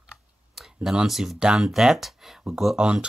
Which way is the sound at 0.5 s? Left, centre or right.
Centre.